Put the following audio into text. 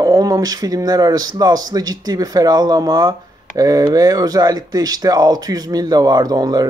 Olmamış filmler arasında aslında ciddi bir ferahlama ve özellikle işte 600 mil de vardı onlar.